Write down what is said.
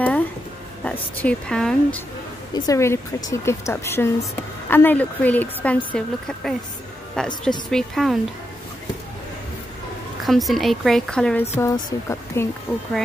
There, that's £2. These are really pretty gift options and they look really expensive. Look at this. That's just £3. Comes in a grey colour as well, so we've got pink or grey.